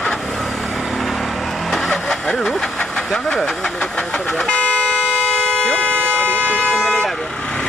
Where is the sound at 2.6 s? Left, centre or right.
Centre.